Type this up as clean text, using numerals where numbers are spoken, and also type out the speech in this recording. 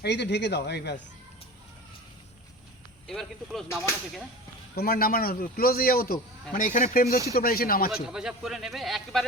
এই তো ঢেকে দাও, এই ব্যাস। এবার কিন্তু ক্লোজ নামানো থেকে, হ্যাঁ। তোমার নামানো ক্লোজ হয়ে যাবো তো, মানে এখানে ফ্রেম ধরছি, তোমরা এসে নামাচ্ছ। ঝাপাঝাপ করে নেবে একেবারে।